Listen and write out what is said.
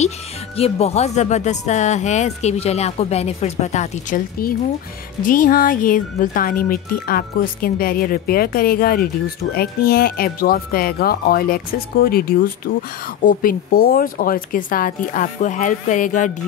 ये बहुत ज़बरदस्त है। इसके भी चलें आपको बेनिफिट्स बताती चलती हूँ। जी हाँ, ये मुल्तानी मिट्टी आपको skin barrier repair करेगा, reduce to acne है, एब्जॉर्ब करेगा ऑयल एक्सेस को, reduce to open pores, और इसके साथ ही आपको हेल्प करेगा।